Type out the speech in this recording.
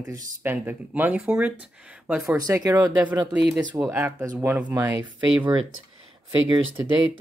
To spend the money for it. But for Sekiro, definitely this will act as one of my favorite figures to date.